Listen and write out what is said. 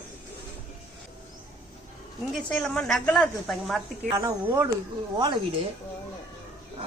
இங்கே செய்யலாமா? நகலாக இருக்குதுப்பா இங்கே மரத்துக்கு. ஆனால் ஓடு ஓலை வீடு.